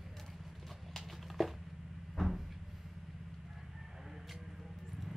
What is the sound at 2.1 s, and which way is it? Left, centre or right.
Cupboard open or close, centre.